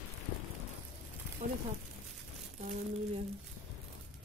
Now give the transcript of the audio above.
Olha só. Ela no mesmo.